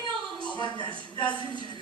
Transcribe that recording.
Yollamış. Aman gelsin, gelsin içeri.